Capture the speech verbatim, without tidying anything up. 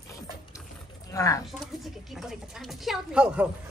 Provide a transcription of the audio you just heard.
बाबूजी के की कहै छै, खियाओ। हो हो,